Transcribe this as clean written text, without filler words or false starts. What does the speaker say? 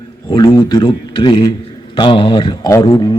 হলুদ রৌদ্রে তার অরণ্য।